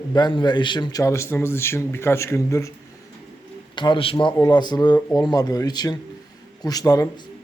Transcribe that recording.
Ben ve eşim çalıştığımız için birkaç gündür karışma olasılığı olmadığı için kuşlarım.